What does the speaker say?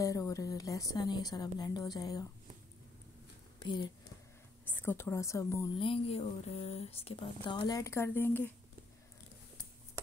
और लहसुन ये सारा ब्लेंड हो जाएगा। फिर इसको थोड़ा सा भून लेंगे और इसके बाद दाल ऐड कर देंगे।